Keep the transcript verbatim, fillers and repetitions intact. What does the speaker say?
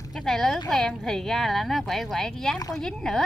Cái tay lưới của em thì ra là nó quậy quậy cái dám có dính nữa.